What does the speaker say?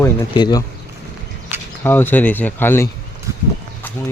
કોઈ નથી જો, હાવ છરી છે ખાલી. હું.